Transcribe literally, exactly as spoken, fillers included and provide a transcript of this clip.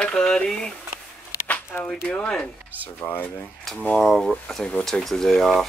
Hi, buddy. How we doing? Surviving. Tomorrow, I think we'll take the day off.